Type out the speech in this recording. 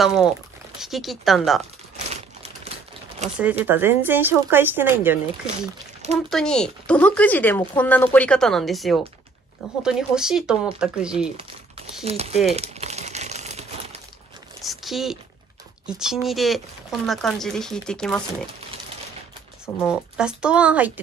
もう引き切ったんだ。忘れてた。全然紹介してないんだよね。くじ。本当に、どのくじでもこんな残り方なんですよ。本当に欲しいと思ったくじ引いて、月1、2でこんな感じで引いてきますね。その、ラストワン入って。